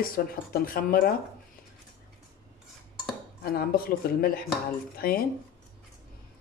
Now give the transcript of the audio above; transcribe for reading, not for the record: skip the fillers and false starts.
ونحط نخمرها. أنا عم بخلط الملح مع الطحين.